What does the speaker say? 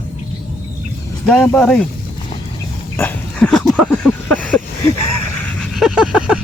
Isda yan, pare.